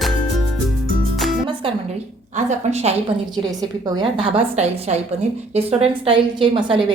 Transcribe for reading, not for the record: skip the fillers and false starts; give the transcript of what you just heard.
नमस्कार मंडळी, आज आपण शाही पनीरची रेसिपी पाहूया. धाबा स्टाईल शाही पनीर. रेस्टॉरंट स्टाईलचे मसाले.